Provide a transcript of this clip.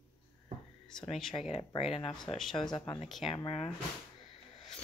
Just want to make sure I get it bright enough so it shows up on the camera.